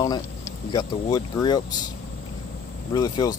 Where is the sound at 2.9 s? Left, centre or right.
Centre.